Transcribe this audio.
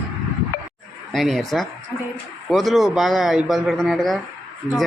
9 ఇయర్సా? అంటే కోతులు బాగా ఇబ్బంది పెడుతున్నాయటగా. నిజం.